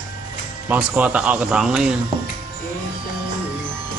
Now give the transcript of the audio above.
បងស្គាល់តែអកកដងអី។